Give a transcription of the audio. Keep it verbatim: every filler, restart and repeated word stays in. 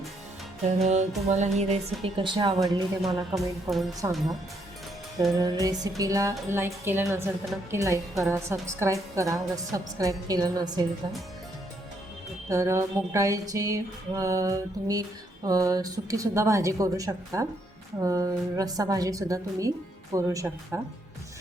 तर तुम्हाला ही रेसिपी कशी आवडली ते मला कमेंट करून सांगा. तर रेसिपीला लाईक केलं नसेल तर नक्की लाईक करा, सबस्क्राईब करा जर सबस्क्राईब केलं नसेल तर. तर मुगडाळीची तुम्ही सुकीसुद्धा भाजी करू शकता, रस्सा भाजीसुद्धा तुम्ही करू शकता.